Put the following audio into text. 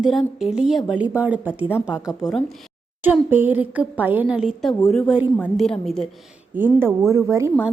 எளிய வழிபாடு பற்றி தான் பார்க்க போகிறோம். லட்சம் பேருக்கு பயனளித்த ஒரு வரி மந்திரம் இது. இந்த ஒரு வரி.